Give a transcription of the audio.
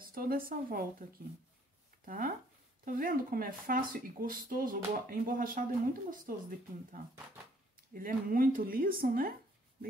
Toda essa volta aqui, tá? Tá vendo como é fácil e gostoso? O emborrachado é muito gostoso de pintar. Ele é muito liso, né? Bem